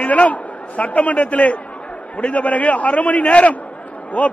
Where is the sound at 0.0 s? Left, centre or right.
Left.